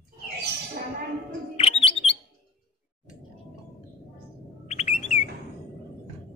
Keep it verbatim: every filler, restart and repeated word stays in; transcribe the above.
Jangan kunci.